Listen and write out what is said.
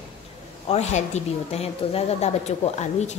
और हेल्दी भी होते हैं। तो ज़्यादा ज़्यादा बच्चों को आलू ही।